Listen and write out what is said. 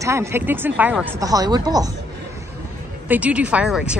Time, picnics and fireworks at the Hollywood Bowl. They do fireworks here.